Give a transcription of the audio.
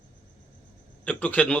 একটু খেদমত।